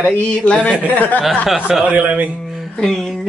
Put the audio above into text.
Gotta eat, Lemmy. Sorry, Lemmy.